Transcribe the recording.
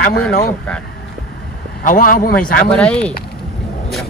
30,000 เอา โอกาส เอาว่าเอา ผมให้ 30,000 บ่ได้